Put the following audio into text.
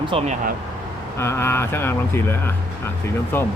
ส้มเนี่ยครับ ช่างอ่างลองฉีดเลยอ่ะสีน้ำส้ม